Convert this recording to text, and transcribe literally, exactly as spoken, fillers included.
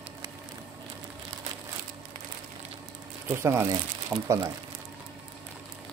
太さがね、半端ない。